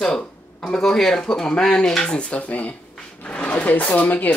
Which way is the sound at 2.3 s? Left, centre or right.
Left.